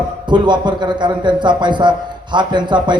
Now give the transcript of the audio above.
फुल वापर करा, कारण त्यांचा पैसा हा त्यांचा पैसा.